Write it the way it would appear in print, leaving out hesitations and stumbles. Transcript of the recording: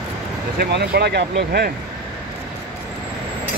जैसे मालूम पड़ा कि आप लोग हैं।